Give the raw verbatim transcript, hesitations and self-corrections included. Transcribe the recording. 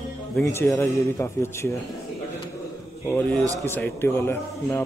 Wing chair है, ये भी काफ़ी अच्छी है। और ये इसकी साइड टेबल है। मैं।